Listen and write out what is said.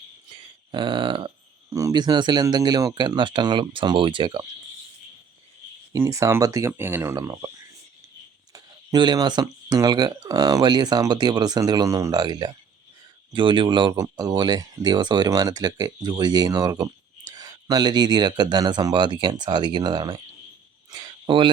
ബിസിനസ്സിൽ എന്തെങ്കിലുമൊക്കെ നഷ്ടങ്ങളും സംഭവിച്ചേക്കാം. ഇനി സാമ്പത്തികം എങ്ങനെയുണ്ടെന്ന് നോക്കാം. ജൂലൈ മാസം നിങ്ങൾക്ക് വലിയ സാമ്പത്തിക പ്രതിസന്ധികളൊന്നും ഉണ്ടാകില്ല. ജോലിയുള്ളവർക്കും അതുപോലെ ദിവസ വരുമാനത്തിലൊക്കെ ജോലി ചെയ്യുന്നവർക്കും നല്ല രീതിയിലൊക്കെ ധനം സമ്പാദിക്കാൻ സാധിക്കുന്നതാണ്. അതുപോലെ.